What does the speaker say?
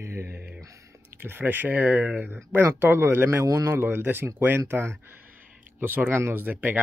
El Fresh Air, bueno, todo lo del M1, lo del D50, los órganos de pegar.